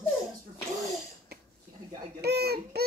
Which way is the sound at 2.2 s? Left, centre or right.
Right.